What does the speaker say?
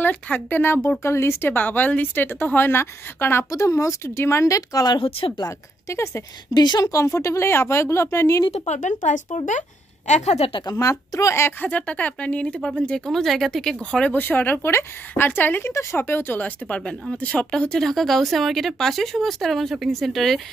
Colour থাকবে না বোরকার লিস্টে বা আবায়ার লিস্টে, এটা তো হয় না, কারণ আপুদের most demanded colour হচ্ছে ব্ল্যাক, ঠিক আছে? ভীষণ কমফোর্টেবল এই আবায়াগুলো আপনারা নিয়ে নিতে পারবেন। প্রাইস পড়বে 1000 টাকা, মাত্র 1000 টাকায় আপনারা নিয়ে নিতে পারবেন যে কোনো জায়গা থেকে ঘরে বসে অর্ডার করে। আর চাইলে কিন্তু শপেও চলে আসতে পারবেন। আমাদের শপটা হচ্ছে ঢাকা গাউসিয়া মার্কেটের পাশে সুভাষ তারামান শপিং সেন্টারের।